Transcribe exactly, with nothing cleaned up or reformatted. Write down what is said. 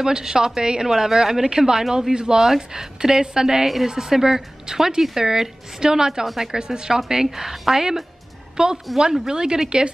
A bunch of shopping and whatever. I'm gonna combine all of these vlogs. Today is Sunday. It is December twenty-third. Still not done with my Christmas shopping. I am both one really good at gifts.